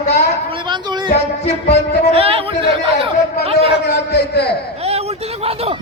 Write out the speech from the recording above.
जुळी बांध जुळी. त्यांची पंच म्हणून नियुक्ती झाली, याच्याच मान्यवरांनी हात द्यायचंय. ए, उलटी नको बांधू.